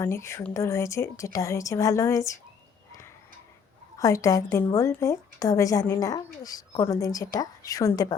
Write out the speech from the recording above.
অনেক সুন্দর হয়েছে, যেটা হয়েছে ভালো হয়েছে। হয়তো একদিন বলবে, তবে জানি না কোনো দিন সেটা শুনতে পাবো।